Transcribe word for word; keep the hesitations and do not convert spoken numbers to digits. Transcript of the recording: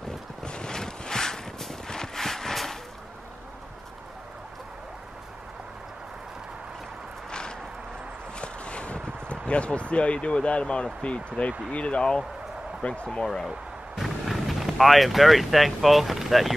Guess we'll see how you do with that amount of feed today. If you eat it all, bring some more out. I am very thankful that you